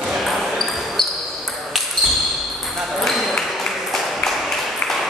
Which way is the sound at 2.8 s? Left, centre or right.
Centre.